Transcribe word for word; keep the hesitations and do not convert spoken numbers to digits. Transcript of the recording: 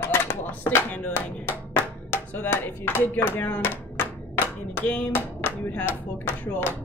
uh, while stick handling, so that if you did go down in a game, you would have full control.